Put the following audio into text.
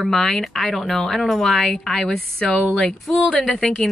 Mine. I don't know. I don't know why I was so like fooled into thinking